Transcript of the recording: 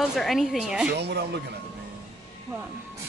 Or anything yet. Show them what I'm looking at, man. Hold on.